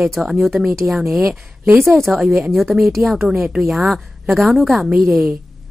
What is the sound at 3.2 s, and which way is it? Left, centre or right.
A woman's voice, centre.